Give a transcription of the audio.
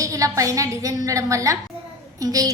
ఇలా పైన డిజైన్ ఉండడం వల్ల ఇంకా ఈ